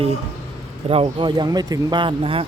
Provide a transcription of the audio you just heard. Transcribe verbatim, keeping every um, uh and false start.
เราก็ยังไม่ถึงบ้านนะฮะ